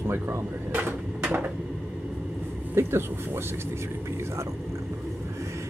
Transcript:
Micrometer heads. I think this was 463Ps, I don't remember.